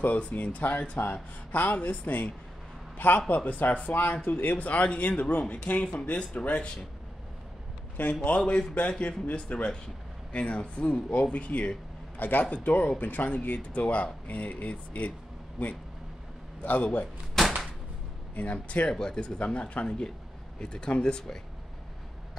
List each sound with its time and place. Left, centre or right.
0.3 s speech: left
8.1 s speech: left
12.2 s speech: left
13.6 s speech: left
16.6 s speech: left
17.4 s a sound: centre
18.3 s speech: left
18.9 s speech: centre